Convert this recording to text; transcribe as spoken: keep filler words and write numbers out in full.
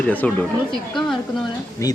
രസമുണ്ട് കേട്ടോ. ചിക്കൻ വറുക്കുന്ന പോലെ. നീ.